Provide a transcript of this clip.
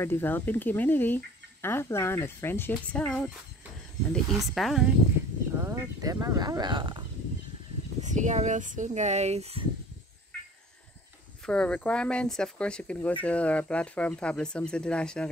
Developing community, Avlon at Friendship South on the East Bank of Demerara. See y'all real soon, guys. For requirements, of course, you can go to our platform, Fabulous Homes International.